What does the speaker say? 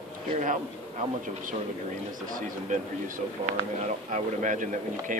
Jared, how much of sort of a dream has this season been for you so far? I mean, I would imagine that when you came